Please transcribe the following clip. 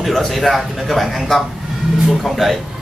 Điều đó xảy ra, cho nên các bạn an tâm, chúng tôi không để.